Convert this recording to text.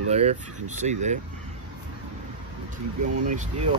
There, if you can see that. Keep going, they still.